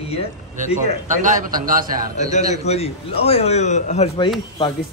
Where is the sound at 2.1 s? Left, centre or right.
Left.